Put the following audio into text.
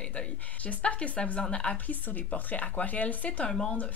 J'espère que ça vous en a appris sur les portraits aquarelles. C'est un monde.